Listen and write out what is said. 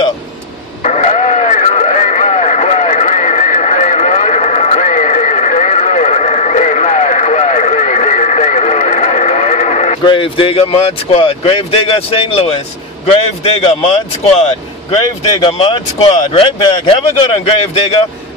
Grave Digger Mod Squad, Grave Digger St. Louis, Grave Digger Mod Squad, Grave Digger Mod Squad. Right back. Have a good one, Grave Digger.